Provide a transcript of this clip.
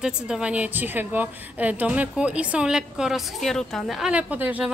Zdecydowanie cichego domyku i są lekko rozchwierutane, ale podejrzewam,